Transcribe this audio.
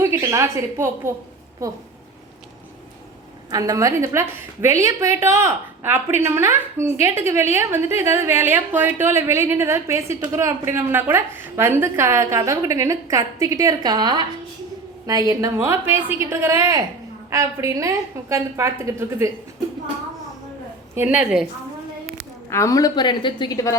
தூக்கிட்டேனா சரி போ போ போ. அந்த மாதிரி இந்த பிள்ளை வெளியே போயிட்டோம் அப்படின்னம்னா, கேட்டுக்கு வெளியே வந்துட்டு ஏதாவது வேலையாக போயிட்டோம், இல்லை வெளியே நின்று ஏதாவது பேசிகிட்டு இருக்கிறோம் அப்படின்னம்னா கூட வந்து கதவுக்கிட்ட நின்று கத்திக்கிட்டே இருக்கா. நான் என்னமோ பேசிக்கிட்டு இருக்கிறேன் அப்படின்னு உட்காந்து பார்த்துக்கிட்டு இருக்குது. என்னது அமுலு பரணத்தை தூக்கிட்டு வர.